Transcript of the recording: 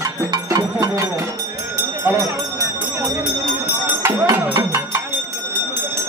Hello.